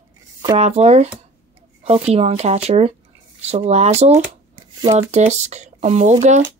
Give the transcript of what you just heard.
Graveler, Pokemon Catcher, Salazzle, Love Disc, Emolga,